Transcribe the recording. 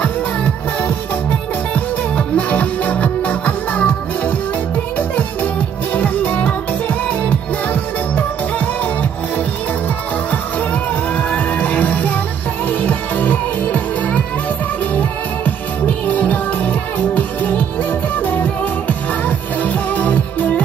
엄마 머리가 뱅글뱅글 엄마 엄마 엄마 엄마 네 주위 빙글빙글 이런 날 어째 너무 답답해 이런 날 어떡해 있잖아 baby baby 나랑 사귈래 밀고 당기기는 그만해 어떡해.